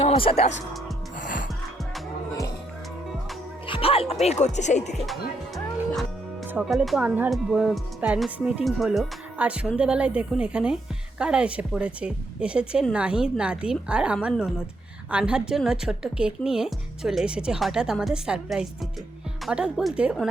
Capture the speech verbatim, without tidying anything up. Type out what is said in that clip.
আমার সাথে আসো। লাফালাফি করছে সেই থেকে। সকালে তো আনহার প্যারেন্টস মিটিং হলো, আর সন্ধেবেলায় দেখুন এখানে কারা এসে পড়েছে। এসেছে নাহিদ, নাদিম আর আমার ননদ। আনহার জন্য ছোট্ট কেক নিয়ে চলে এসেছে হঠাৎ আমাদের সারপ্রাইজ দিতে। হঠাৎ বলতে ওনার।